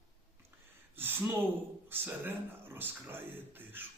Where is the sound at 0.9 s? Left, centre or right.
Right.